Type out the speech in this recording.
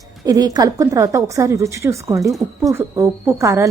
ఇది కలుపుకున్న తర్వాత ఒకసారి రుచి చూసుకోండి. ఉప్పు కారాలు.